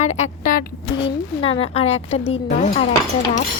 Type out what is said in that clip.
আর একটা দিন, না না, আর একটা দিন নয়, আর একটা রাত।